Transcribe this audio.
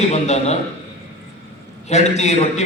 ಬಂದಾನ, ಹೆಂಡತಿ ರೊಟ್ಟಿ.